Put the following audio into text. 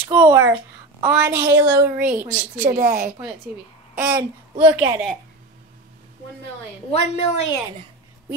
Score on Halo Reach today. Point at TV. And look at it. 1 million. 1 million.